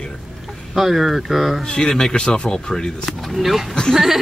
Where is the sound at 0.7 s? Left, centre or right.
Centre.